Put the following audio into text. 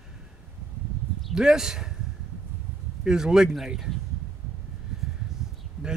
This is lignite. The